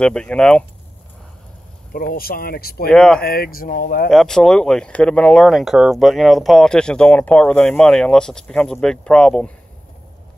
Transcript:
Exhibit, you know? Put a whole sign explaining the eggs and all that. Absolutely. Could have been a learning curve, but, you know, the politicians don't want to part with any money unless it becomes a big problem.